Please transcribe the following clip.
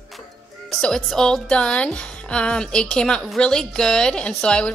So it's all done. It came out really good, and so I would